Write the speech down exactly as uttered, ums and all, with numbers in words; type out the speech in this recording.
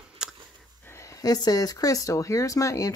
It says, Crystal, here's my